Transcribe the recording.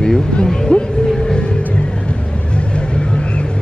View.